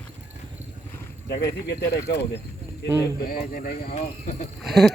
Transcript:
อยากได้ที่เบียดแต่ได้เก้าเด้ เอ้ยจังไดก็เอา